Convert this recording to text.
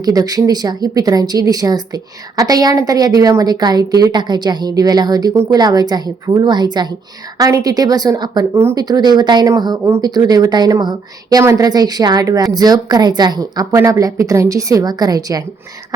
की दक्षिण दिशा ही पितरांची दिशा असते. आता यानंतर या दिव्यामध्ये काळी तीळ टाकायचे आहे, दिव्याला हळदी कुंकू लावायचं आहे, फूल व्हायचं आहे आणि तिथे बसून आपण ओम पितृदेवताय नमः, ओम पितृदेवताय नमः या मंत्राचा 108 वेळा जप करायचा आहे. आपण आपल्या पितरांची सेवा करायची आहे.